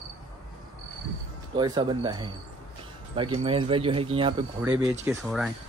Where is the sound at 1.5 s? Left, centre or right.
Centre.